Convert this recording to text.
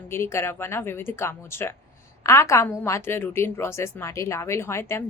કામગીરી કરાવવાના વિવિધ કામો છે. આ કામો માત્ર રૂટીન પ્રોસેસ માટે લાવેલ હોય તેમ.